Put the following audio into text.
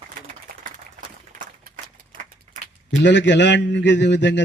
పిల్లలకి ఎలాంటి విధంగా.